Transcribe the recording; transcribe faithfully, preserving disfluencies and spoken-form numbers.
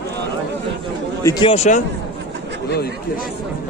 Ikki yosh, ha? Yo'q, ikki yosh.